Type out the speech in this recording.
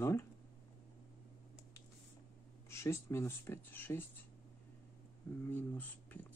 0. 6 минус 5. 6 минус 5.